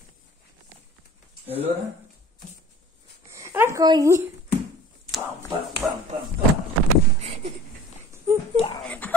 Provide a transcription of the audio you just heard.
E allora? Raccogli. Pam, pam, pam, pam, pam.